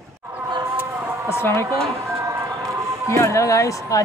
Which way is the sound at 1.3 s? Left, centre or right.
Left.